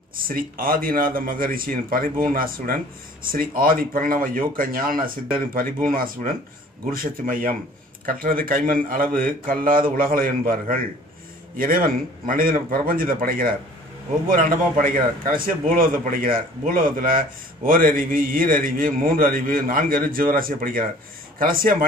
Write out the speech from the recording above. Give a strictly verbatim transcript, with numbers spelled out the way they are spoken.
ஸ்ரீ ஆதிநாத மகரிஷியின் பரிபூர்ணாசியுடன், ஸ்ரீ ஆதி பிரணவ யோக ஞான சித்தரின் பரிபூர்ணாசியுடன் குருசக்தி மையம். கற்றது கைமண் அளவு கல்லாத உலகளவு என்பார்கள். இறைவன் மனிதனை பிரபஞ்சத்தை படைக்கிறார், ஒவ்வொரு அண்டமாக படைக்கிறார். கடைசியாக பூலோகத்தை படைக்கிறார். பூலோகத்தில் ஓரறிவு, ஈரறிவு, மூன்று அறிவு, நான்கு அறிவு ஜீவராசியை படைக்கிறார். கடைசியாக.